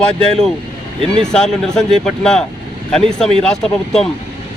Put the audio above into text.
ఉపాధ్యాయులు ఎన్నిసార్లు నిరసన చేపట్టినా కనీసం ఈ రాష్ట్ర ప్రభుత్వం